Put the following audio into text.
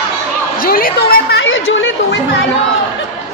Julie, duet tayo! Julie, duet tayo!